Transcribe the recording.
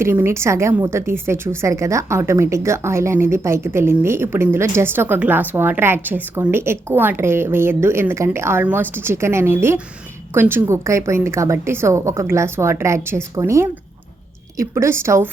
3 minutes ఆగా మూత తీస్తే చూసారు కదా, ఆటోమేటిక్గా ఆయిల్ అనేది పైకి తెలింది. ఇప్పుడు ఇందులో జస్ట్ ఒక glass water add చేసుకోండి. ఎక్కువ వాటర్ వేయద్దు, ఎందుకంటే ఆల్మోస్ట్ చికెన్ అనేది కొంచెం కుక్ అయిపోయింది కాబట్టి. సో ఒక glass water add చేసుకొని ఇప్పుడు స్టవ్